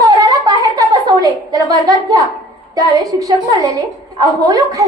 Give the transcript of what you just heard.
पोराला बाहेर का बसवले? त्याला वर्गात घ्या. त्यावेळी शिक्षक म्हणलेले, अहो, यो.